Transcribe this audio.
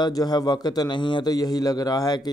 जो है वक्त नहीं है, तो यही लग रहा है कि।